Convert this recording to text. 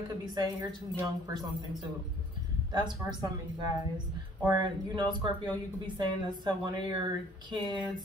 Could be saying you're too young for something too. That's for some of you guys. Or, you know, Scorpio, you could be saying this to one of your kids.